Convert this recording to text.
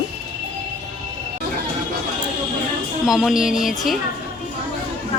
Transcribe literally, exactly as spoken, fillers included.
মোমো নিয়ে নিয়েছি।